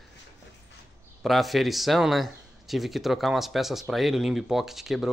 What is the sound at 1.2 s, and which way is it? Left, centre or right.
Speech, centre.